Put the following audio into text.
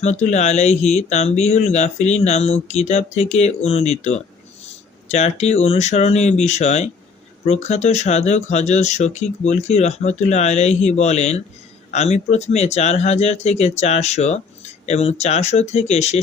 রহমতুল্লাহ আলাইহি তামবিহুল গাফিলিন নামক কিতাব থেকে অনূদিত। চারটি অনুসরণীয় বিষয়। প্রখ্যাত সাধক হযরত শকীক বলখী রহমতুল্লাহ আলাইহি বলেন, আমি প্রথমে 4000 থেকে 400 এবং 400 থেকে শেষ।